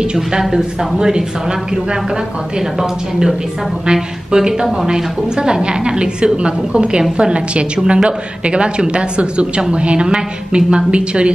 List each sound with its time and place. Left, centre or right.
0.1 s a woman's voice: centre
2.8 s a woman's voice: centre; by 11.3 s right